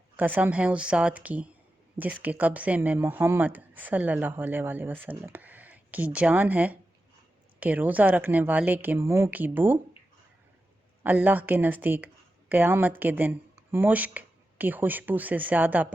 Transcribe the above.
कसम है उस ज़ात की जिसके कब्ज़े में मोहम्मद सल्लल्लाहु अलैहि वसल्लम की जान है कि रोज़ा रखने वाले के मुंह की बू अल्लाह के नज़दीक क़यामत के दिन मुश्क की खुशबू से ज़्यादा।